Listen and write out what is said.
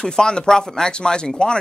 We find the profit maximizing quantity.